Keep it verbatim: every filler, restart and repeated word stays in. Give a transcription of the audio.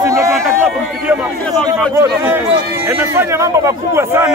Ndio tunatakiwa tumpigie Magufuli magoti. Imefanya mambo makubwa sana.